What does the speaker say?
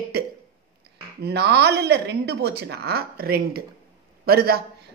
8. 4ல் 2 போச்சுன்னா 2 வருதா?